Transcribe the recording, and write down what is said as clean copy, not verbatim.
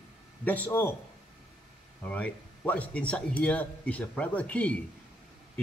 That's all. All right. What is inside here is a private key.